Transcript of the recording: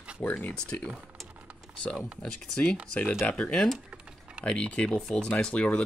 where it needs to. So as you can see, SATA adapter in, IDE cable folds nicely over the